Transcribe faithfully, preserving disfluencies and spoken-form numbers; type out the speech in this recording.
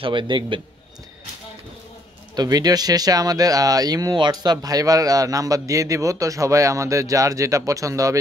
সবাই দেখবেন। তো ভিডিও শেষে আমাদের ইমো, হোয়াটসঅ্যাপ, ভাইবার নাম্বার দিয়ে দিব, তো সবাই আমাদের যার যেটা পছন্দ হবে।